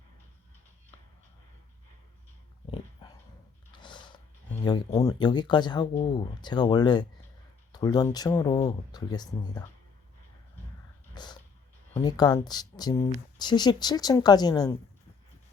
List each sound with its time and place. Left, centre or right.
3.0 s dog: centre
3.8 s a sound: centre
4.6 s speech: centre
11.1 s dog: centre
11.9 s speech: centre